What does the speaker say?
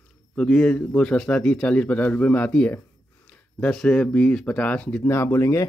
क्योंकि ये बहुत सस्ता 30, 40, 50 रुपये में आती है। 10 से 20, 50 जितना आप बोलेंगे।